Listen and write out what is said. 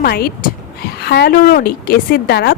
Hyaluronic acid দ্বারা।